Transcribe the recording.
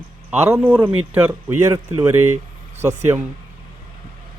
600 metre ഉയരത്തിൽ വരെ സസ്യം.